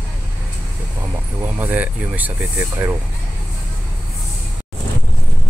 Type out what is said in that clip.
横浜で夕飯食べて帰ろう。